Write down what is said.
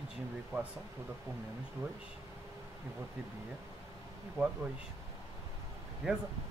Dividindo a equação toda por menos 2, eu vou ter B igual a 2. Beleza?